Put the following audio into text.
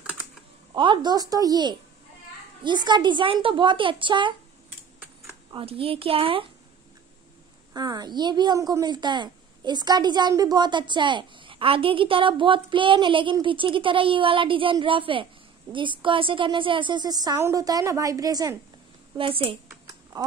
और दोस्तों ये इसका डिजाइन तो बहुत ही अच्छा है। और ये क्या है? हाँ, ये भी हमको मिलता है। इसका डिजाइन भी बहुत अच्छा है। आगे की तरफ बहुत प्लेन है, लेकिन पीछे की तरफ ये वाला डिजाइन रफ है, जिसको ऐसे करने से ऐसे ऐसे साउंड होता है ना, वाइब्रेशन वैसे।